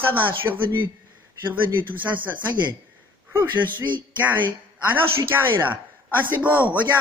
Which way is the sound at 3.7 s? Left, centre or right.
Right.